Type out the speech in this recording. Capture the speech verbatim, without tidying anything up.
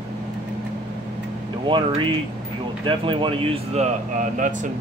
You'll wanna re, you'll definitely wanna use the uh, nuts and